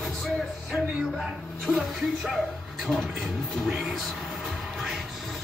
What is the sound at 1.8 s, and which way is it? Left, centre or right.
Speech, centre.